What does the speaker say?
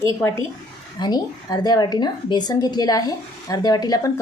एक वाटी आणि अर्ध्या वाटीनं बेसन घेतलेलं आहे. अर्ध्या वाटीला पण.